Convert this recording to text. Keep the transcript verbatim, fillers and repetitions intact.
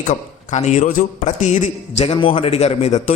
కానీ ఈరోజు ప్రతి ఇది జగన్మోహన్ రెడ్డి గారి మీద.